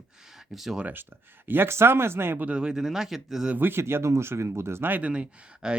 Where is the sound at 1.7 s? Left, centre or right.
Right.